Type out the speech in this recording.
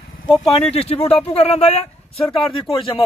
ओह् पानी डिस्ट्रीब्यूट आपूं करी लैंदा ऐ, सरकार दी कोई जिम्मेवारी।